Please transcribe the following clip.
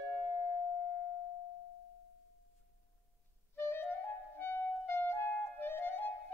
(no speech)